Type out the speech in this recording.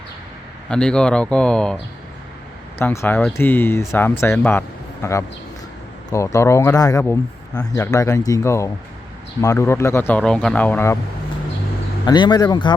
อันนี้ก็เราก็ ตั้งขายไว้ที่ 300,000 บาทนะครับ ก็ต่อรองก็ได้ครับผมนะอยากได้กันจริงๆก็ มาดูรถแล้วก็ต่อรองกันเอานะครับ อันนี้ไม่ได้บังคับ